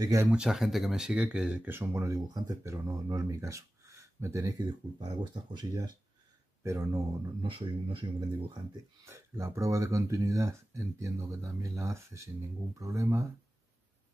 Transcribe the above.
Sé que hay mucha gente que me sigue que son buenos dibujantes, pero no es mi caso. Me tenéis que disculpar, hago estas cosillas, pero no soy un gran dibujante. La prueba de continuidad entiendo que también la hace sin ningún problema.